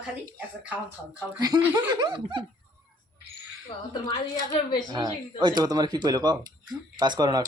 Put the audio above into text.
খালি একবার খাওয়ান খাওয়ান খাওয়ান। তোর মা বেশি। হ্যাঁ, ওই তো তোমার কি কইলো কও, কাজ করো না।